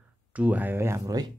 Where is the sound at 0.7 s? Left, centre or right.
Right.